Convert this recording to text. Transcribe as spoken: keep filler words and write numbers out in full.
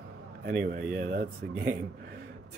Anyway, yeah, that's the game.